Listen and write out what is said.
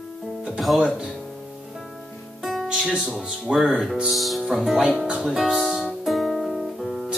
The poet chisels words from white cliffs.